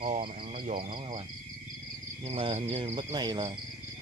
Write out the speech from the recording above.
Kho mà ăn nó giòn lắm các bạn. Nhưng mà hình như mít này là.